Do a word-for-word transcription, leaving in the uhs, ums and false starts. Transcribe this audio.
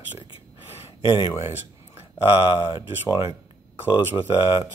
Anyways, uh, just wanna close with that.